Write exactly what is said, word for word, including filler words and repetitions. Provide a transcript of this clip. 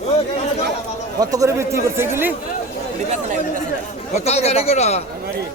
কত করে বিক্রি করছে এগুলি? কত করে?